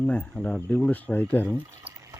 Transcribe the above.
പിന്നെ നല്ല അടിപൊളി സ്ട്രൈക്കായിരുന്നു.